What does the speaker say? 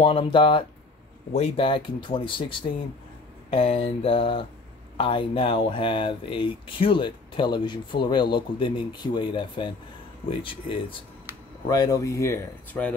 Quantum Dot way back in 2016, and I now have a QLED television, full array local dimming Q8FN, which is right over here. It's right